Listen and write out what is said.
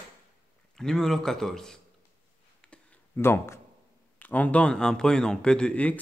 Numéro 14. Donc, on donne un polynôme P de x.